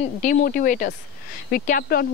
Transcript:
Demotivate us. We kept on.